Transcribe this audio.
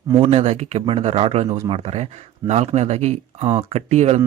ಮೂರನೇದಾಗಿ ಕಬ್ಬಿಣದ ರಾಡ್ಗಳನ್ನು ಯೂಸ್ ಮಾಡ್ತಾರೆ. ನಾಲ್ಕನೇದಾಗಿ ಕಟ್ಟಿಗೆಗಳನ್ನು.